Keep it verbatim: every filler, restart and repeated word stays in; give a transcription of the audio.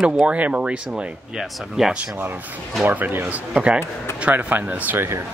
To Warhammer recently. Yes, I've been yes. watching a lot of lore videos. Okay. Try to find this right here.